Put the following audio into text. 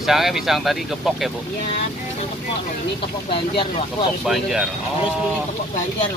Pisangnya pisang tadi gepok ya, Bu? Iya, pisang kepok loh. Ini kepok Banjar loh. Aku Kepok Banjar. Harus milih kepok Banjar.